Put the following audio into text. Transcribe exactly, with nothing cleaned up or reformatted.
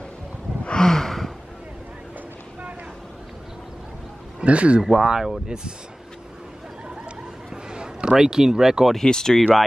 This is wild. It's breaking record history right.